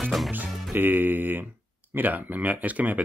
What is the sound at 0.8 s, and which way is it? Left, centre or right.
Music, right.